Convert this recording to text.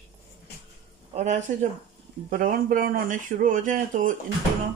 और ऐसे जब ब्राउन ब्राउन होने शुरू हो जाए तो इनको ना।